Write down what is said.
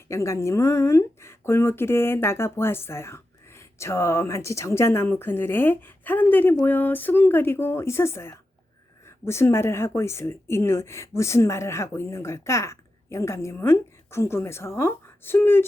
영감님은 골목길에 나가 보았어요. 저만치 정자나무 그늘에 사람들이 모여 수군거리고 있었어요. 무슨 말을 하고 있는 걸까? 영감님은 궁금해서 숨을